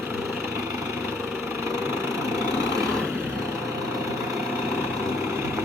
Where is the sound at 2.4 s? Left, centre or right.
Right.